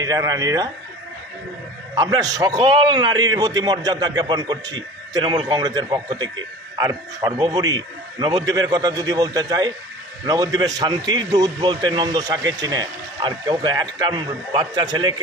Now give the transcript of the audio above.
রানীরা, আমরা সকল নারীর প্রতি মর্যাদা জ্ঞাপন করছি তৃণমূল কংগ্রেসের পক্ষ থেকে। আর সর্বোপরি নবদ্বীপের কথা যদি বলতে চাই, নবদ্বীপের শান্তির দূত বলতে নন্দ শাহকে চিনে, আর কেউ একটা বাচ্চা ছেলেকে।